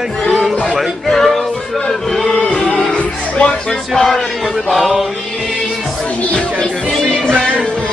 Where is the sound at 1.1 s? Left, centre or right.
Centre.